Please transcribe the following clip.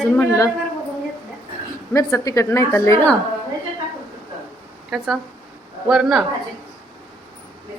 म्हणलं बघून घेतल्या. मिरचा तिखट नाही तर लय का. कसा वरण. भाजीत.